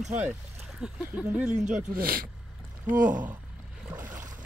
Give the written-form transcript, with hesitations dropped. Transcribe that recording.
Try. You can really enjoy today. Whoa.